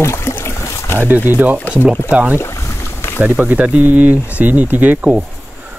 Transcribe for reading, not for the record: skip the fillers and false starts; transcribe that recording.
Ada ke tidak sebelah petang ni. Tadi pagi tadi sini 3 ekor.